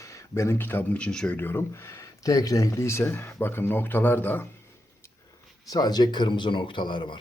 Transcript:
Benim kitabım için söylüyorum. Tek renkli ise bakın noktalar da sadece kırmızı noktalar var.